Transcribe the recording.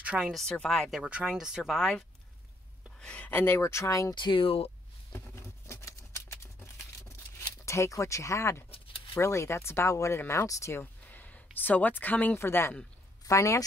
Trying to survive. They were trying to survive, and they were trying to take what you had. Really, that's about what it amounts to. So what's coming for them? Financial.